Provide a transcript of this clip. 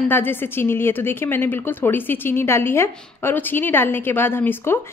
अंदाजे से चीनी ली है। तो देखिए मैंने बिल्कुल थोड़ी सी चीनी डाली है और वो चीनी डालने के बाद हम इसको